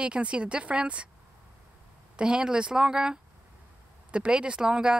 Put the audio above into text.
You can see the difference. The handle is longer, the blade is longer.